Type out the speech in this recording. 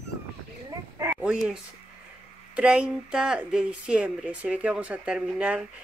Hoy es 30 de diciembre, se ve que vamos a terminar.